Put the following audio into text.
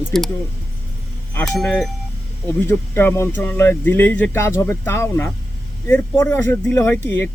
কিন্তু আসলে অভিযোগটা মন্ত্রণালয়ে দিলেই যে কাজ হবে তাও না। এরপরে আসলে দিলে হয় কি,